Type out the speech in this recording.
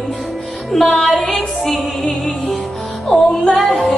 Maar ik zie om me.